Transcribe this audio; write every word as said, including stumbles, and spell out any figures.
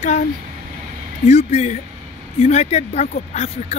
U B A, United Bank of Africa.